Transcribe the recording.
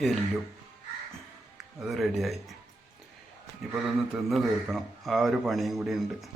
എല്ലും അത് റെഡിയായി. ഇപ്പോൾ ഇതൊന്ന് തിന്ന് തീർക്കണം, ആ ഒരു പണിയും കൂടി ഉണ്ട്.